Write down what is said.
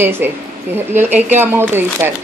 Ese es el que vamos a utilizar.